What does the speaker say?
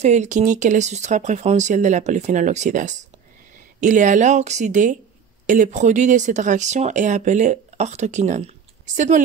Qui nique le substrat préférentiel de la polyphénol oxydase. Il est alors oxydé et le produit de cette réaction est appelé orthoquinone. Cette